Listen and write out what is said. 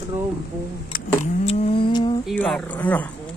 Robo. Iba robo.